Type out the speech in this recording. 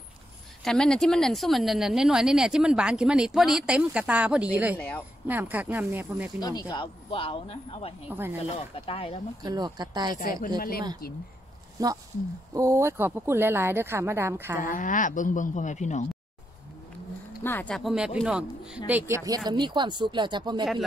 คันแม่นน่ะที่มันนั่นซุ่มมันนั่นน้อยๆแน่ๆที่มันบานขึ้นมานี่พอดีเต็มกะตาพอดีเลย เต็มแล้ว งามคักงามแน่พ่อแม่พี่น้อง ต้นนี้ก็เอาบ่เอานะ เอาไว้ให้ เอาไว้นั่นล่ะ กระรอกกระต่ายแล้วมากิน กระรอกกระต่ายแซะ เพิ่นมาเล็มกิน เนาะ โอ้ย ขอบพระคุณหลายๆเด้อค่ะ มาดามค่ะ จ้า เบิ่งเบิ่งพ่อแม่พี่น้อง มาจ้ะพ่อแม่พี่น้อง ได้เก็บเห็ดแล้วมีความสุขแล้วจ้ะพ่อแม่พี่น้อง